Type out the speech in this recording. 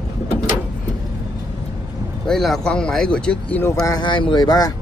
Đây là khoang máy của chiếc Innova 213.